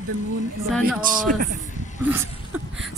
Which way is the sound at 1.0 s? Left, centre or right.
Right.